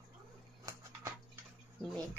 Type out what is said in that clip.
Make.